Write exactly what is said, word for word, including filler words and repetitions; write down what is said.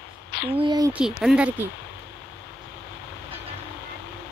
वो यहीं की अंदर की।